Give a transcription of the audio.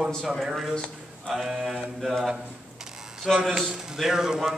In some areas, and so they're the ones.